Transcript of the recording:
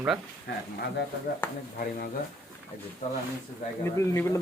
আমরা। হ্যাঁ, মাজা টাজা অনেক ভারী মাজা, এই যে তলার নিচে জায়গা। নিপিল।